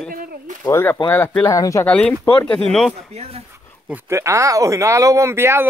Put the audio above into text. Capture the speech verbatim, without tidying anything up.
Olga, ponga las pilas a un chacalín, porque si no. Usted, ah, hoy no hágalo bombeado.